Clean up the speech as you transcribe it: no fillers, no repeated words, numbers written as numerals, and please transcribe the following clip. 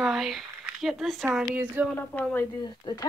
Yet this time he is going up on like the